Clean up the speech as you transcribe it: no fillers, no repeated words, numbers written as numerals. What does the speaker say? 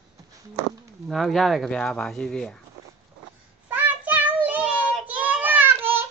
နောက်ရတဲ့ကြပြားဘာရှိသေးရ စာကြောင်းလေးပြေရတယ်။